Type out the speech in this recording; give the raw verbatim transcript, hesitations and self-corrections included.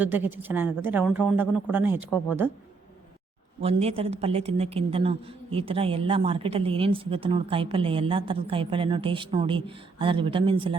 ಉದ್ದಕ್ಕೆ ಹೆಚ್ಚು ಚೆನ್ನಾಗಾಗುತ್ತೆ. ರೌಂಡ್ ರೌಂಡಾಗೂ ಕೂಡ ಹೆಚ್ಕೋಬೋದು. ಒಂದೇ ಥರದ ಪಲ್ಯ ತಿನ್ನೋಕ್ಕಿಂತನೂ ಈ ಥರ ಎಲ್ಲ ಮಾರ್ಕೆಟಲ್ಲಿ ಏನೇನು ಸಿಗುತ್ತೆ ನೋಡಿ ಕಾಯಿಪಲ್ಯ, ಎಲ್ಲ ಥರದ ಕಾಯಿಪಲ್ಯನೂ ಟೇಸ್ಟ್ ನೋಡಿ, ಅದರ ವಿಟಮಿನ್ಸ್ ಎಲ್ಲ.